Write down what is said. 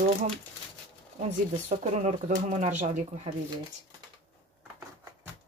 ونزيد السكر ونركضوهم ونرجع لكم حبيباتي.